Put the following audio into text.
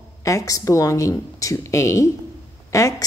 x belonging to A, x.